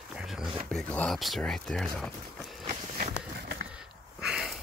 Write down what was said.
There's another big lobster right there, though.